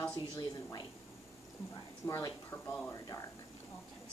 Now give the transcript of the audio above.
Also usually isn't white. Right. It's more like purple or dark. Okay.